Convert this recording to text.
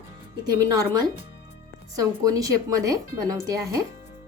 इथे मी नॉर्मल चौकोनी शेपमध्ये बनवते आहे.